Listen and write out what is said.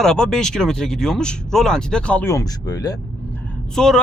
Araba 5 kilometre gidiyormuş. Rolantide kalıyormuş böyle. Sonra